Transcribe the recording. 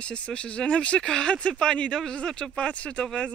Się słyszy, że na przykład pani dobrze z oczu patrzy, to wezmę.